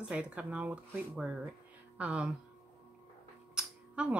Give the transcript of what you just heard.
Say coming on with a quick word. I